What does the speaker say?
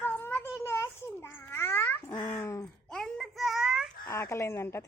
బొమ్మ తినేసిందా? ఎందుకు? ఆకలైందంట.